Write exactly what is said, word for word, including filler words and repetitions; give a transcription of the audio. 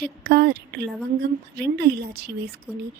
చెక్క, రెండు లవంగం, రెండు ఇలాచీ వేసుకొని.